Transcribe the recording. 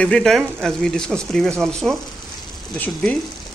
Every time, as we discussed previous also, there should be